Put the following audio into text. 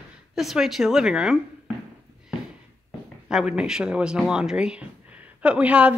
This way to the living room. I would make sure there was no laundry. But we have